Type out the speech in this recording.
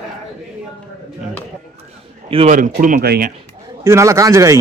இது பாருங்க குடும்ப காய்ங்க. இது நல்லா காஞ்ச காய்ங்க.